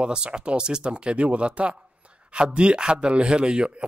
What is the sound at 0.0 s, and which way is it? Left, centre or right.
Speech, right.